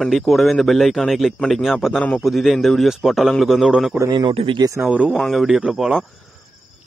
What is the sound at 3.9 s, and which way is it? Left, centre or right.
Speech, right.